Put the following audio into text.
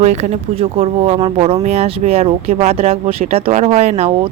এখানে পুজো করব, আমার বড় মেয়ে আসবে আর ওকে বাদ রাখবো সেটা তো আর হয় না। ও।